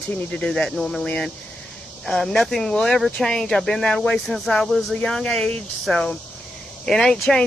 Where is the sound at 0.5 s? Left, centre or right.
Centre.